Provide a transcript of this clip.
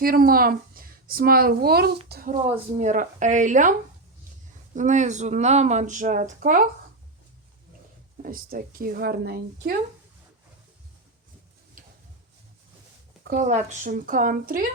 Фірма Smile World, розмір L. Знизу на манжетках. Ось такі гарненькі. Collection Country.